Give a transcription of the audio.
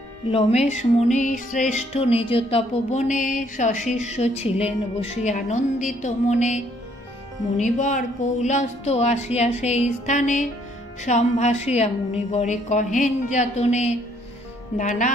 লোমেশ মুনি শ্রেষ্ঠ নিজ তপবনে, সশিষ্য ছিলেন বসি আনন্দিত মনে। মুনিবর পৌলস্ত্য আসিয়া সেই স্থানে, সম্ভাসিয়া মুনিবরে কহেন যতনে। নানা।